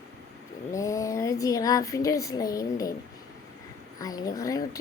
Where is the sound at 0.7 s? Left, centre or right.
Centre.